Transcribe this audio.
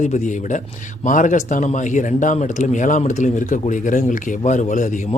விட மாரகஸ்தானமாகிய 2ஆம் இடத்திலும் 7ஆம் இடத்திலும் இருக்கக்கூடிய கிரகங்களுக்கு எவ்வாறு வலு அதிகமோ.